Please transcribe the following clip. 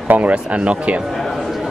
Congress and Nokia.